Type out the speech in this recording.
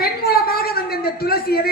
பெண் மூலமாக வந்த இந்த துளசியவே.